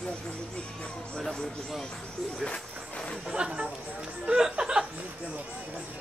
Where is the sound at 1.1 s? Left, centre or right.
Centre.